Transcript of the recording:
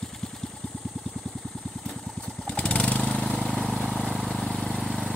(no speech)